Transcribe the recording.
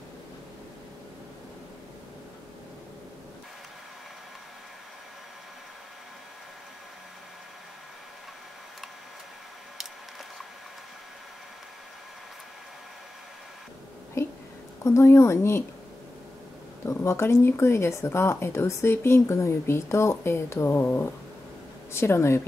はい、このように分かりにくいですが、薄いピンクの指と、白の指。